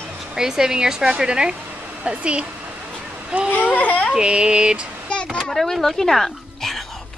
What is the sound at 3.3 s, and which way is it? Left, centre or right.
Speech, right.